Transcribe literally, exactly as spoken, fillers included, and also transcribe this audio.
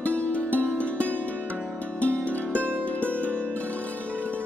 (no speech)